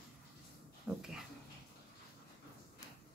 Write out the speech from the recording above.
Okay.